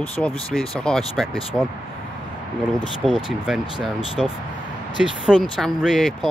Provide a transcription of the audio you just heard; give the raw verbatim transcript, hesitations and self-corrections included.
So obviously it's a high spec, this one. We've got all the sporting vents there and stuff. It is front and rear.